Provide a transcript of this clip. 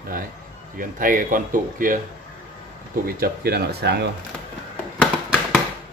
Đấy, chỉ cần thay cái con tụ kia, tụ bị chập kia là nó sáng rồi.